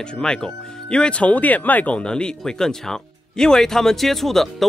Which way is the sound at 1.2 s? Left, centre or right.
Left.